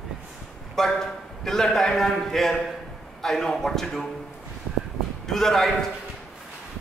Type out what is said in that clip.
But till the time I'm here, I know what to do. Do the right.